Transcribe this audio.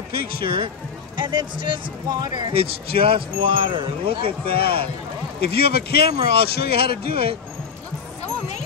Picture. And it's just water. It's just water. Look at that. If you have a camera, I'll show you how to do it. Looks so amazing.